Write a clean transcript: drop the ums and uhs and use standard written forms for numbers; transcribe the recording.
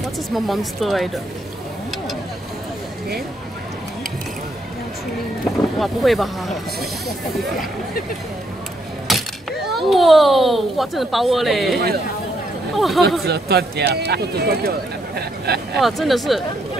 哇，这什么 monster 来的？哇，不会吧？哇哇，真的包我嘞！哇，桌子断掉，桌子断掉了。哇，真的是。